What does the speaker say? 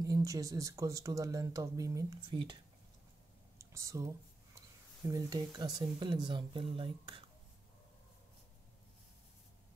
Inches is equals to the length of beam in feet. So we will take a simple example like.